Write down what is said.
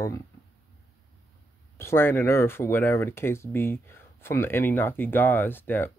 planet Earth or whatever the case be, from the Anunnaki gods that